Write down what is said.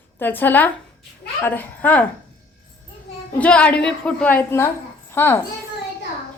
तर चला, अरे हां, जो आडवे फोटो आहेत ना, हां.